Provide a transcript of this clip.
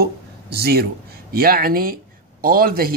0، يعني all the.